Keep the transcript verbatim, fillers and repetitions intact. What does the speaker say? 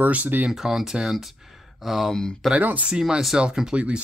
Diversity and content. Um, but I don't see myself completely